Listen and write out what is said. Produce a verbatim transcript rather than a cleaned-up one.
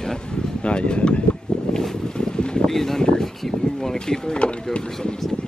Not yet. You could be an under if you keep him. You want to keep him or you want to go for something?